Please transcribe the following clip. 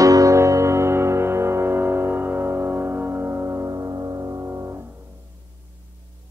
(no speech)